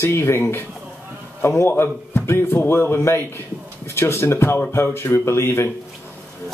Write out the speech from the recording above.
Deceiving. And what a beautiful world we make if just in the power of poetry we believe in.